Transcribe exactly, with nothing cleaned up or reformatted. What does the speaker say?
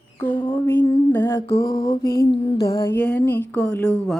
Govinda గోవిందయని కొలువ.